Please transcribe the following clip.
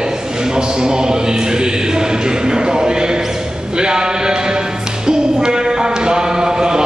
Nel nostro modo di vedere la religione cattolica, le anime pure andranno.